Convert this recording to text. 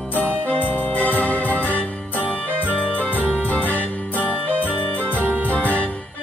(no speech)